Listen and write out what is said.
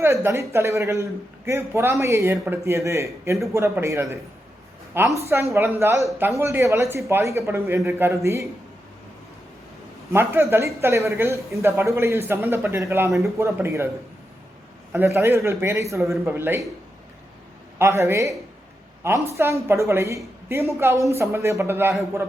தலித் தலைவர்களுக்கு பொறாமையை ஏற்படுத்தியது என்று கூறப்படுகிறது. ஆம்ஸ்ட்ராங் வளர்ந்தால் தங்களுடைய வளர்ச்சி பாதிக்கப்படும் என்று கருதி மற்ற தலித் தலைவர்கள் இந்த படுகொலையில் சம்பந்தப்பட்டிருக்கலாம் என்று கூறப்படுகிறது. அந்த தலைவர்கள் பெயரை சொல்ல விரும்பவில்லை. ஆகவே ஆம்ஸ்ட்ராங் படுகொலை திமுகவும் சம்பந்தப்பட்டதாக.